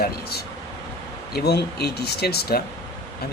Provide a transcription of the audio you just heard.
দাঁড়িয়েছে এবং এই ডিস্টেন্সটা আমি।